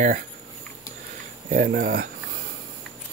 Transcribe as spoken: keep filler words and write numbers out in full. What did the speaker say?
Here. And uh,